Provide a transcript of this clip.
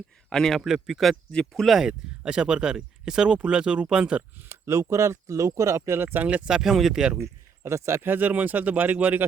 आणि आपल्या पिकात जे फुलं आहेत अशा प्रकारे हे सर्व फुलाचं रूपांतर लवकरात लवकर आपल्याला चांगल्या चाफ्यामध्ये तयार होईल. आता चाफ्या जर म्हणसाल तर बारीक बारीक.